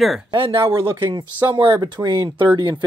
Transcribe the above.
And now we're looking somewhere between 30 and